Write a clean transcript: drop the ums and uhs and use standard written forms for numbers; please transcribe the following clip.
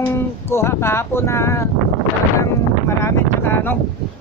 Kuha kahapon na talagang marami tsaka ano.